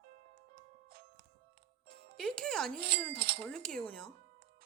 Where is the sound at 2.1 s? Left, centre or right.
Centre.